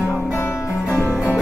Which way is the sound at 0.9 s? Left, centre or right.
Left.